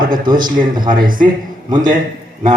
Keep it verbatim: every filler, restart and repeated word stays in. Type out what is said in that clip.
ಮಾರ್ಗ ತೋರಿಸಲಿ ಎಂದು ಹಾರೈಸಿ ಮುಂದೆ. ನಾ.